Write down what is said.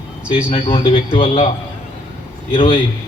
చేసినటువంటి వ్యక్తి వల్ల 20.